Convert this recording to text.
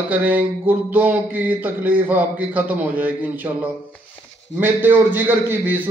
करें, गुर्दों की तकलीफ़ आपकी ख़त्म हो जाएगी इंशाल्लाह। मैदे और जिगर की भी।